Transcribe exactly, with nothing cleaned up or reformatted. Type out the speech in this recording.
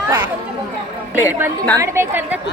ಇಲ್ಲಿ ಬಂದು ಮಾಡ್ಬೇಕಂತ.